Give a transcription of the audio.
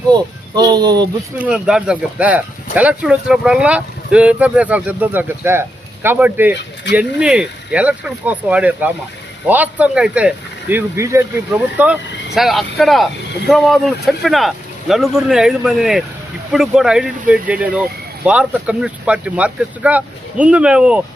ముస్లింల దాడి జరుగుద్దా? ఎలక్షన్ వచ్చినప్పుడల్లా ఇతర దేశాల సిద్ధం జరుగుద్దా? కాబట్టి ఇవన్నీ ఎలక్షన్ కోసం ఆడే డ్రామా. వాస్తవంగా అయితే ఈ బీజేపీ ప్రభుత్వం అక్కడ ఉగ్రవాదులు చంపిన నలుగురిని 5 మందిని ఇప్పుడు కూడా ఐడెంటిఫై చేయలేదు. భారత కమ్యూనిస్ట్ పార్టీ మార్క్సిస్ట్గా ముందు మేము.